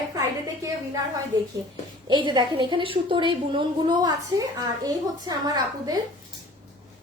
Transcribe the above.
ফ্রাইডেতে কে winner হয় দেখি। এই যে দেখেন, এখানে সুতোর এই বুননগুলোও আছে। আর এই হচ্ছে আমার আপুদের।